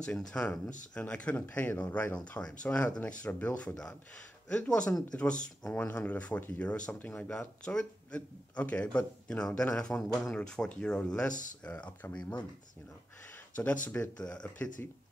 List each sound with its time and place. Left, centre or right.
0.0 s a man's voice: centre
7.2 s a man's voice: centre
13.6 s a man's voice: left